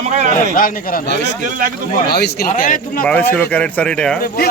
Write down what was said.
22 kilo carat. 22 kilo कॅरेटचा rate आहे हा.